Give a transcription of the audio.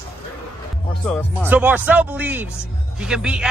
Marcel, that's mine. So Marcel believes he can beat